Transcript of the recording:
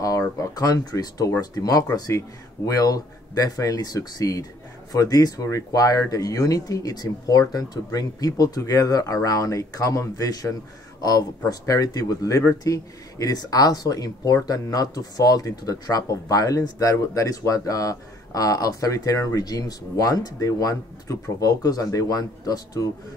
Our countries towards democracy will definitely succeed. For this, we require the unity. It's important to bring people together around a common vision of prosperity with liberty. It is also important not to fall into the trap of violence. That is what authoritarian regimes want. They want to provoke us and they want us to